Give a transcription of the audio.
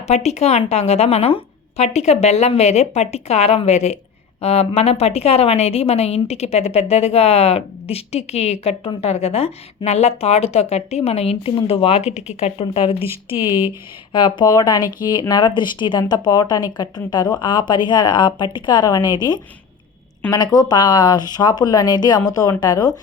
పటిక అంటాం కదా మనం, పటిక బెల్లం వేరే, పటికారం వేరే. మన పటికారం అనేది మన ఇంటికి పెద్ద పెద్దదిగా దిష్టికి కట్టుంటారు కదా, నల్ల తాడుతో కట్టి మన ఇంటి ముందు వాకిటికి కట్టుంటారు. దిష్టి పోవడానికి, నరదృష్టి ఇదంతా పోవటానికి కట్టుంటారు. ఆ పటికారం అనేది మనకు షాపుల్లో అనేది అమ్ముతూ ఉంటారు.